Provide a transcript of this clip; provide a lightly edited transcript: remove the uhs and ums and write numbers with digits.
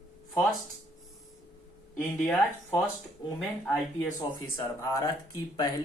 First India first women IPS officer, Bharat की पहली।